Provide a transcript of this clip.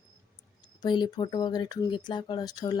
पहिले फोटो वगैरे ठेवून घेतला, कळस ठेवला.